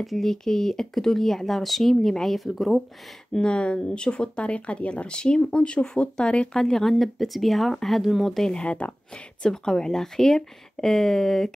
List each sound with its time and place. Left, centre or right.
0.0 s speech: centre
3.3 s speech: left
6.6 s speech: centre
7.0 s speech: centre
8.5 s speech: left
9.4 s speech: centre